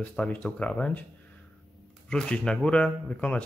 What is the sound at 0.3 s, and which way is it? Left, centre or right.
Speech, centre.